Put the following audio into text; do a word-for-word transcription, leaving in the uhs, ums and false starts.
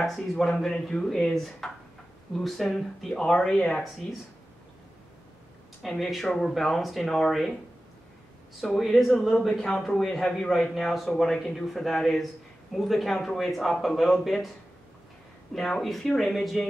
Axes, what I'm gonna do is loosen the R A axes and make sure we're balanced in R A. So it is a little bit counterweight heavy right now, so what I can do for that is move the counterweights up a little bit. Now, if you're imaging